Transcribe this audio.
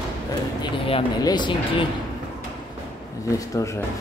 Деревянные лесенки. Здесь тоже.